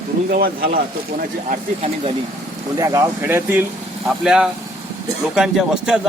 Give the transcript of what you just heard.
तुरुंगवास झाला तर कोणाची आर्थिक हानी झाली, कोणत्या गावखेड्यातील आपल्या लोकांच्या वस्त्या.